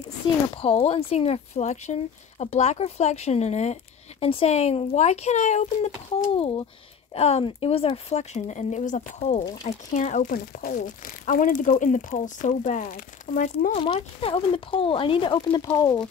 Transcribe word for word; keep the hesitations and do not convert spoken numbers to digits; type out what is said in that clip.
Seeing a pole and seeing the reflection, a black reflection in it, and saying, why can't I open the pole? Um, it was a reflection, and it was a pole. I can't open a pole. I wanted to go in the pole so bad. I'm like, Mom, why can't I open the pole? I need to open the pole.